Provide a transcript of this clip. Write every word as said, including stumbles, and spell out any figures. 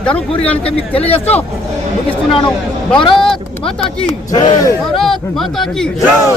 ధనుపూరి అని మీకు తెలియజేస్తూ ముగిస్తున్నాను. భారత్ మాతాకి, భారత్ మాతాకి.